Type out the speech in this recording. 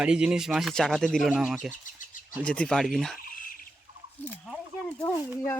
ভারী জিনিস মাসি চাকাতে দিল না আমাকে, বলছে তুই পারবি না।